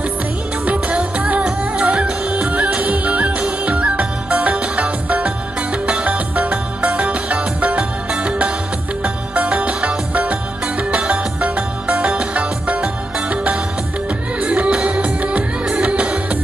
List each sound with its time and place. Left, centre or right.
1.1 s music: right
1.4 s music: centre